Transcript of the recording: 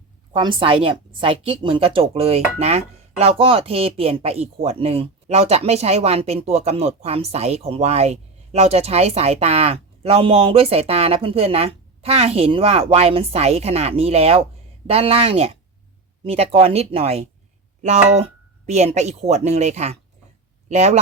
ความใสเนี่ยใสกิ๊กเหมือนกระจกเลยนะ เราก็เทเปลี่ยนไปอีกขวดหนึ่ง เราจะไม่ใช้วันเป็นตัวกำหนดความใสของไวน์เราจะใช้สายตา เรามองด้วยสายตานะเพื่อนๆนะ ถ้าเห็นว่าไวน์มันใสขนาดนี้แล้ว ด้านล่างเนี่ย มีตะกอนนิดหน่อย เราเปลี่ยนไปอีกขวดหนึ่งเลยค่ะ แล้ว